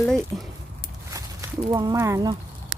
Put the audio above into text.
เลย ร่วงมาเนาะ